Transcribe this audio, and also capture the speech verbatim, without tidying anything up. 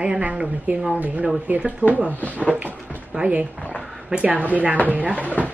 Thấy anh ăn đồ này kia ngon miệng, đồ này kia thích thú rồi. Bởi vậy phải chờ Ngọc đi làm về đó.